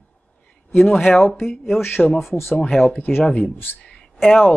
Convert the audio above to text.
E no help eu chamo a função help que já vimos.